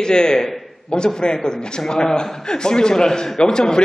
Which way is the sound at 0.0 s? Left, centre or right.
Centre.